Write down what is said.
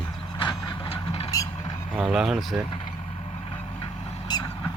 હા, લહણ છે.